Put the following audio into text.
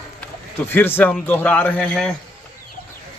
तो फिर से हम दोहरा रहे हैं।